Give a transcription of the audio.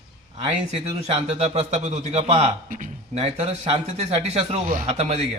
ऐन सेतूतून शांतता प्रस्थापित होती का पहा, नाहीतर शांततेसाठी शस्त्र हातामध्ये घ्या.